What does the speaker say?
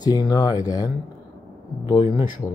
İstigna eden, doymuş olan.